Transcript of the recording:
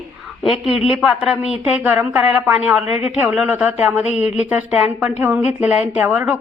एक इडली पात्र मी इथे गरम करायला पाणी ऑलरेडी ठेवलेलं होतं, त्यामध्ये इडलीचं स्टँड पण ठेवून घेतलेलं आहे आणि त्यावर.